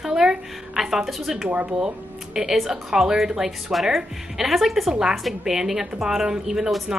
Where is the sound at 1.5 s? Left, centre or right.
Right.